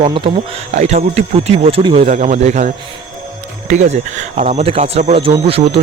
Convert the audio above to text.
অন্যতম। এই ঠাকুরটি প্রতি বছরই হয়ে থাকে আমাদের এখানে, ঠিক আছে। আর আমাদের কাঁচরাপাড়া জৌনপুর সুব্রত।